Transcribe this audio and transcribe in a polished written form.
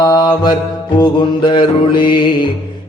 புகுந்தருளி.